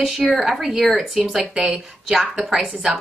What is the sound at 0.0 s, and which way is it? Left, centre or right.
Speech, centre.